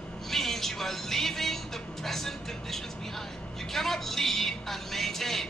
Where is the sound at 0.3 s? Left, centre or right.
Centre.